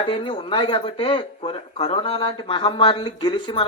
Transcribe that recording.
ఇలాంటివన్నీ ఉన్నాయి కాబట్టి కరోనా లాంటి మహమ్మారిని గెలిచి మనం.